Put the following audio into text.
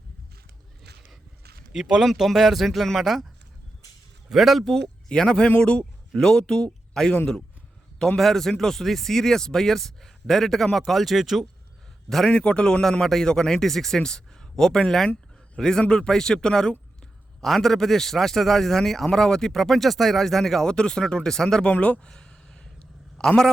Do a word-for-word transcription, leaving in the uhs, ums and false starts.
ఈ పొలం తొంభై ఆరు సెంట్లు అనమాట. వెడల్పు ఎనభై మూడు, లోతు ఐదు వందలు, తొంభై ఆరు సెంట్లు వస్తుంది. సీరియస్ బయ్యర్స్ డైరెక్ట్గా మాకు కాల్ చేయొచ్చు. ధరణి కోటలో ఉందన్నమాట. ఇది ఒక ninety six cents open land, reasonable price చెప్తున్నారు. ఆంధ్రప్రదేశ్ రాష్ట్ర రాజధాని అమరావతి ప్రపంచ స్థాయి రాజధానిగా అవతరిస్తున్నటువంటి సందర్భంలో అమరావతి.